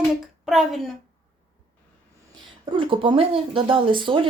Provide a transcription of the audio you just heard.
Правильно. Рульку помили, додали солі.